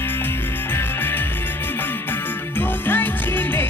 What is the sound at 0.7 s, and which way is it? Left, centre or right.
Music, left.